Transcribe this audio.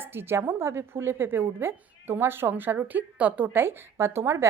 যেমনভাবে ফুলে ফেঁপে উঠবে, তোমার সংসারও ঠিক ততটাই বা তোমার।